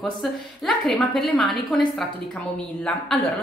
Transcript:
La crema per le mani con estratto di camomilla. Allora, lo